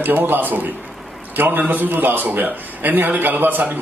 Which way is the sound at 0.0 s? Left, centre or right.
Right.